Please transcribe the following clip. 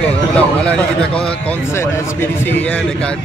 Malam ni kita konsert Ekspedisi ya dekat.